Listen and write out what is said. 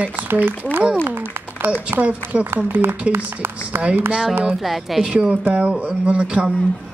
Next week at 12 o'clock on the acoustic stage. Now you're flirting. If you're about and want to come.